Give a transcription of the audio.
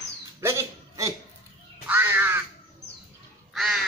Blackie.